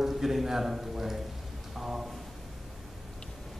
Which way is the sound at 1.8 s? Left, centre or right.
Centre.